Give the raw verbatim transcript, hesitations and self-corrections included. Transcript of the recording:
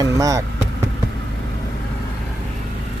นมาก